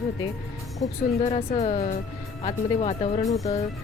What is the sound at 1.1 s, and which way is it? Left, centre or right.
Speech, centre.